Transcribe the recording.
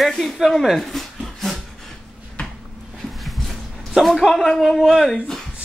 I keep filming. Someone call 911. He's